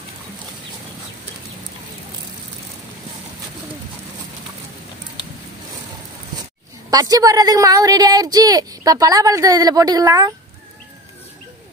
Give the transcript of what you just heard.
பச்சி போடுறதுக்கு மாவு ரெடி ஆயிருச்சு. இப்ப பலாப்பழத்தை இதுல போட்டுக்கலாம்.